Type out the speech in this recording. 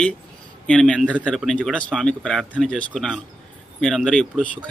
నేను మీ అందరి తరపు నుంచి కూడా స్వామికి ప్రార్థన చేసుకున్నాను. మీరందరూ ఎప్పుడూ సుఖ.